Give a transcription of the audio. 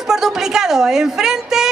Por duplicado, enfrente.